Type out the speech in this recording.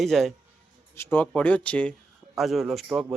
જાય. સ્ટોક પડ્યો જ છે. આ જોઈ લો સ્ટોક.